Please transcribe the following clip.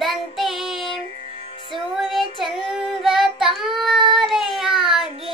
ಸೂರ್ಯ ಚಂದ್ರ ತಾರೆಯಾಗಿ.